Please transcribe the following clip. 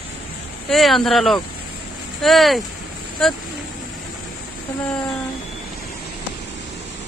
ए अंधरा लोग, ए।